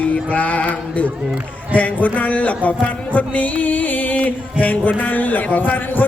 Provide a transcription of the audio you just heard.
กลางดึก แทงคนนั้นแล้วก็ฟันคนนี้ แทงคนนั้นแล้วก็ฟันคน